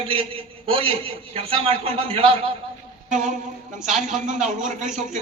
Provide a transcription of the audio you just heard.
ಹೋಗಿ ಕೆಲಸ ಮಾಡ್ಕೊಂಡು ಬಂದು ಹೇಳೋರು. ನಮ್ಮ ಸಾಲಿ ಬಂದ್ ಬಂದು ಆ ಹುಡುಗರು ಕಳಿಸಿ ಹೋಗ್ತೀವಿ.